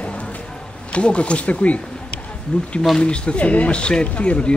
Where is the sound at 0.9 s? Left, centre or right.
Left.